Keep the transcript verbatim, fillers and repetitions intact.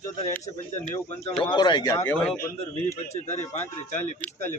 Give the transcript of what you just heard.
પંચોતેર, એંસી, પંચાણું, નેવું, પંચાણું, ચોકોરાઈ ગયા કહેવાય. પંદર, વીસ, પચીસ, ત્રીસ, પાંત્રીસ, ચાલીસ, પિસ્તાલીસ.